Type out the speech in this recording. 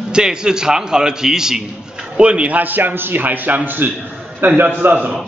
这也是常考的题型，问你它相系还相似，那你就要知道什么？